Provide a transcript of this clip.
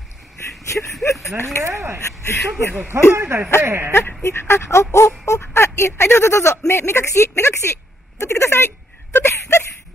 何がやばい？ちょっとこれ数えたりせえへん？あ、お、あ、いや、はい、どうぞどうぞ。目隠し、目隠し。取ってください。取って、取って。